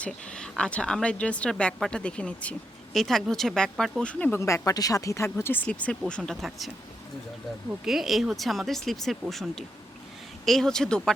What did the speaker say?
আচ্ছা, আমরা এই ড্রেসটার ব্যাক পার্টটা দেখে নিচ্ছি। এই থাকবে হচ্ছে back part portion এবং ব্যাক পার্টের সাথেই থাকবে হচ্ছে স্লিপসের পোর্শনটা থাকছে। ওকে, এই হচ্ছে আমাদের স্লিপসের পোর্শনটি। এই হচ্ছে।